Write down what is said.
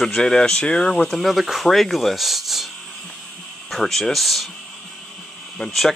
JDash here with another Craigslist purchase. I'm going to check